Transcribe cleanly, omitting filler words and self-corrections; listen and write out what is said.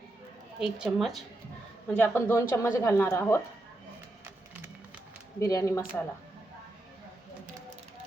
1 चम्मच, म्हणजे आपण 2 चम्मच घालणार आहोत बिर्याणी मसाला.